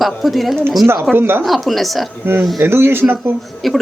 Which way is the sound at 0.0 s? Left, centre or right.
Centre.